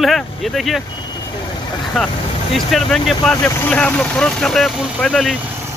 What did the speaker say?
है ये देखिए स्टेट बैंक के पास ये पुल है, हम लोग क्रॉस कर रहे हैं पुल पैदल ही।